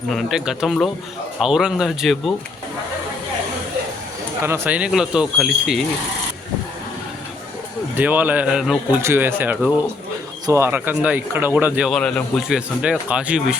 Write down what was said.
అంటే గతంలో ఔరంగజేబు తన సైనికులతో కలిసి దేవాలయాలను కూల్చివేశాడు. సో ఆ రకంగా ఇక్కడ కూడా దేవాలయాలను కూల్చివేస్తుంటే కాశీ.